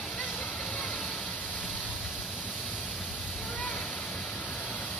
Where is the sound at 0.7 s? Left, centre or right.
Left.